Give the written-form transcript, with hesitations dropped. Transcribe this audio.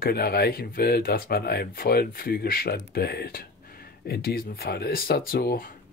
Erreichen will, dass man einen vollen Flügelstand behält. In diesem Falle ist das so.